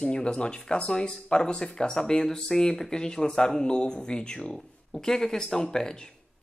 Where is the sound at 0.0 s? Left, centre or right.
Centre.